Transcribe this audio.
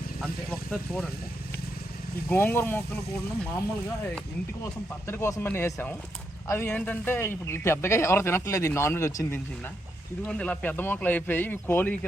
అంతే. ఒకసారి చూడండి, ఈ గోంగూర మొక్కలు కూడా మామూలుగా ఇంటి కోసం పచ్చడి కోసం అని వేసాము. అవి ఏంటంటే ఇప్పుడు పెద్దగా ఎవరు తినట్లేదు ఈ నాన్ వెజ్ వచ్చింది చిన్న. ఇదిగోండి ఇలా పెద్ద మొక్కలు అయిపోయి ఇవి కోళ్ళకి.